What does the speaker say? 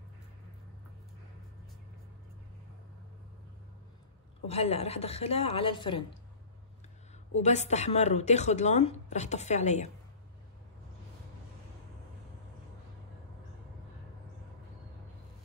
وهلأ رح دخلها على الفرن، وبس تحمر وتاخد لون رح طفي عليها.